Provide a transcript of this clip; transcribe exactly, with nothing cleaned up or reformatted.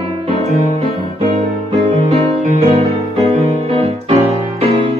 (no speech)